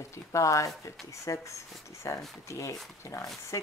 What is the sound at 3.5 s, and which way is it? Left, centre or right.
Speech, left.